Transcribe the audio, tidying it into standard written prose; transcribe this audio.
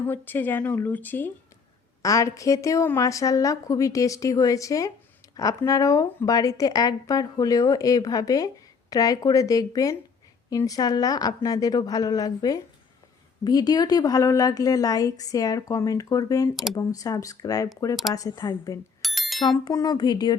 হচ্ছে যেন লুচি। আর খেতেও মাশাআল্লাহ খুবই টেস্টি হয়েছে। আপনারাও বাড়িতে একবার হলেও এইভাবে ট্রাই করে দেখবেন, ইনশাল্লাহ আপনাদেরও ভালো লাগবে। ভিডিওটি ভালো লাগলে like, share, comment করবেন এবং সাবস্ক্রাইব করে পাশে থাকবেন। সম্পূর্ণ ভিডিও।